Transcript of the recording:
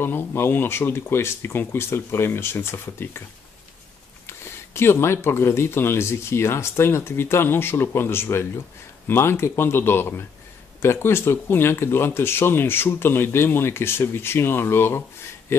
Ma uno solo di questi conquista il premio senza fatica. Chi ormai è progredito nell'esichia sta in attività non solo quando è sveglio, ma anche quando dorme. Per questo alcuni anche durante il sonno insultano i demoni che si avvicinano a loro e